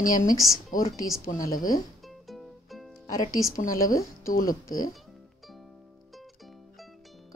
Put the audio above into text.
தனியா mix 1 teaspoon அளவு, அரை டீஸ்பூன் அளவு தூள் உப்பு.